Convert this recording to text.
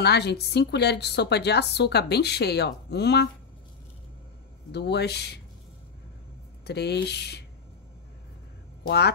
Gente, 5 colheres de sopa de açúcar bem cheia, ó. 1, 2, 3, 4.